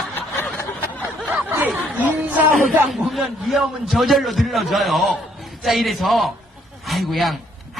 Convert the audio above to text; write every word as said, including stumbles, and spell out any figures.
이게 인사오당 보면 미엄은 저절로 들러져요. 자, 이래서 아이고 양.